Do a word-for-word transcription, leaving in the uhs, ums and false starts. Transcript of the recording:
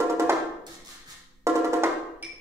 (no speech)